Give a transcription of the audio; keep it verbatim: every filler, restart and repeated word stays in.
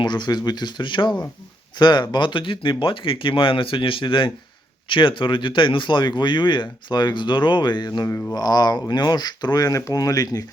Може, в Фейсбуці зустрічала. Це багатодітний батько, який має на сьогоднішній день четверо дітей. Ну, Славік воює, Славік здоровий, ну, а в нього ж троє неповнолітніх.